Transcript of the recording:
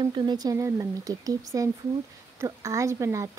To my channel mummy के tips and food. तो आज बनाते